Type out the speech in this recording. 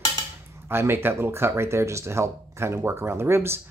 I make that little cut right there just to help kind of work around the ribs.